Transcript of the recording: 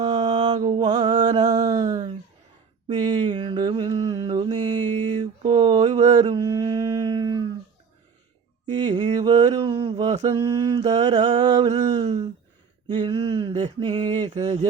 വീണ്ടും ഇന്നു നീ പോയി വരും. ഈ വരും വസന്തരാവിൽ എന്റെ സ്നേഹ.